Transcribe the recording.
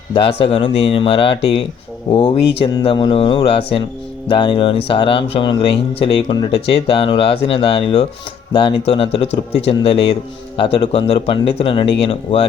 దాసగణు దీనిని మరాఠీ ఓవీ ఛందములో వ్రాసెను. దానిలోని సారాంశమును గ్రహించలేకుండుటచే తాను వ్రాసిన దానితో నతడు తృప్తి చెందలేదు. అతడు కొందరు పండితుల నడిగెను.